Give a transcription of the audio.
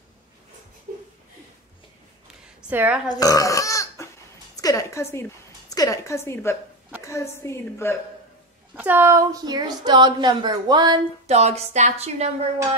Sarah, how's your It's good. I cuss me. It's good. I cuss me, but cuss me, but. So here's dog number 1, dog statue number 1.